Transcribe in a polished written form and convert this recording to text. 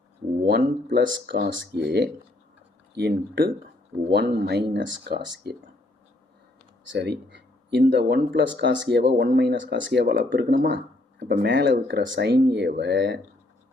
One plus cos A into one minus cos A. சரி, இந்த one plus cos ஏவை one minus cos ஏவால் பெருக்கணுமா? அப்போ மேலே இருக்கிற சைன் ஏவை.